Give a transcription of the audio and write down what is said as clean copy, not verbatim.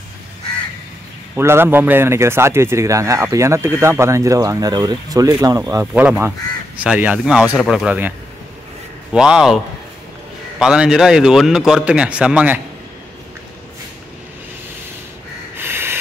உள்ளே தான் போக முடியாதுன்னு நினைக்கிறேன், சாத்தி வச்சிருக்கிறாங்க. அப்போ எனத்துக்கு தான் 15 ரூபா வாங்கினார் அவர். சொல்லியிருக்கலாம், போகலாமா? சாரி, அதுக்குமே அவசரப்படக்கூடாதுங்க. வாவ், 15 ரூபா இது ஒன்று குறைத்துங்க, செம்மங்க.